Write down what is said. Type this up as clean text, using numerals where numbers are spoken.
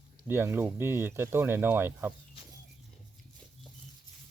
เลี้ยงลูกดีแต่โตน้อยๆครับ